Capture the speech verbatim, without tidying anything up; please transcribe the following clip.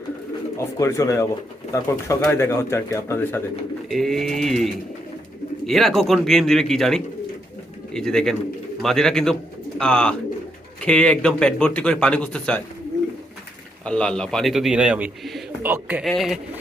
Of করে চলে যাব, তারপর সকালে দেখা হচ্ছে আর কি আপনাদের সাথে। এই এরা কখন ডিম দিবে কি জানি। এই যে দেখেন মাদিরা কিন্তু আহ খেয়ে একদম পেট ভর্তি করে পানি খুঁজতে চায়। আল্লাহ আল্লাহ, পানি তো দিই নাই আমি। ওকে।